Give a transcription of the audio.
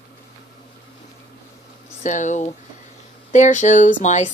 So there shows my